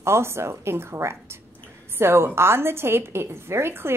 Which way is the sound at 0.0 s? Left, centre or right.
Right.